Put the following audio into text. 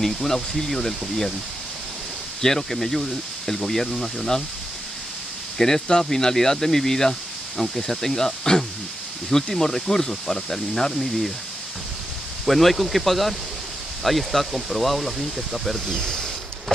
Ningún auxilio del gobierno. Quiero que me ayuden el gobierno nacional, que en esta finalidad de mi vida, aunque sea tenga mis últimos recursos para terminar mi vida, pues no hay con qué pagar. Ahí está comprobado, la finca está perdida.